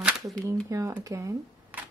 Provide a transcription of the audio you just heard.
Much for being here again.